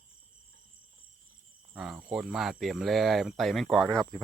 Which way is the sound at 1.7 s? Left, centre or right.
Centre.